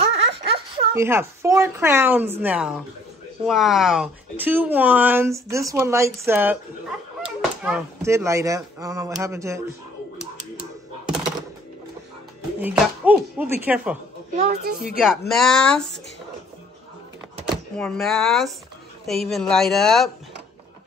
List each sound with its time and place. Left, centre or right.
0.0 s a sound: centre
0.5 s speech: centre
7.6 s speech: centre
12.5 s speech: centre
14.3 s a woman's voice: centre
15.0 s speech: centre
17.7 s speech: centre